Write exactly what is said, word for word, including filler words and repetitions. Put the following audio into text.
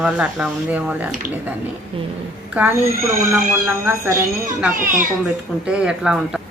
వల్ల అట్లా ఉందేమోలే అనుకునేదాన్ని. కానీ ఇప్పుడు ఉండంగా ఉండంగా సరేని నాకు కుంకుమ పెట్టుకుంటే ఎట్లా ఉంటుంది.